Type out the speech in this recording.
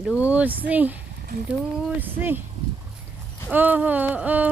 ดูสิ ดูสิ โอ้โห โอ้